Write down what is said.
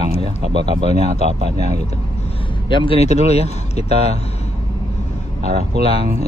Ya, kabel-kabelnya atau apanya gitu. Ya mungkin itu dulu ya, kita arah pulang.